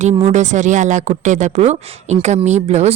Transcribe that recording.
మూడోసారి అలా కుట్టేటప్పుడు ఇంకా మీ బ్లౌజ్.